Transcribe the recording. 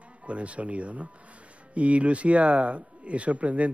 Con el sonido, ¿no? Y Lucía es sorprendente.